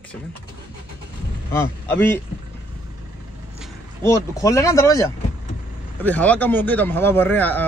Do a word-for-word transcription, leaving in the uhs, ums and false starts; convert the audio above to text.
हाँ अभी वो खोल लेना दरवाजा, अभी हवा कम हो गई तो हम हवा भर रहे हैं।